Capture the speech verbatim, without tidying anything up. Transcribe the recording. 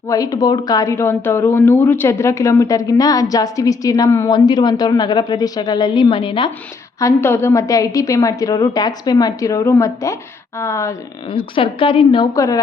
White board car ಇರೋವಂಥವ್ರು, ನೂರು ಚದರ ಕಿಲೋಮೀಟರ್ಗಿಂತ ಜಾಸ್ತಿ ವಿಸ್ತೀರ್ಣ ಹೊಂದಿರುವಂಥವ್ರು ನಗರ ಪ್ರದೇಶಗಳಲ್ಲಿ ಮನೇನ ಅಂಥವ್ರು, ಮತ್ತು I T pay ಮಾಡ್ತಿರೋರು, tax pay ಮಾಡ್ತಿರೋರು, ಮತ್ತು ಸರ್ಕಾರಿ ನೌಕರರ.